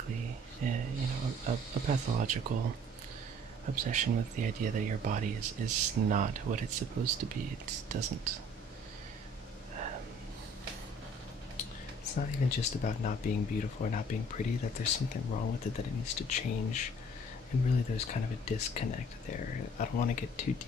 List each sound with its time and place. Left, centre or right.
0.1 s snake: right
3.6 s speech: right
11.5 s speech: left